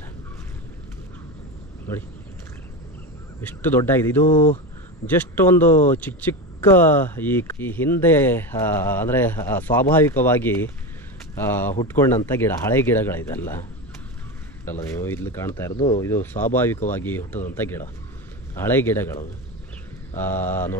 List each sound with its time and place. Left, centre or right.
3.3 s speech: centre
4.3 s speech: left
5.0 s speech: centre
20.2 s speech: centre